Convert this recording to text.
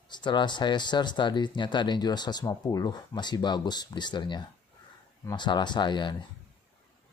Setelah saya search tadi, ternyata ada yang jual 150, masih bagus blisternya. Masalah saya nih.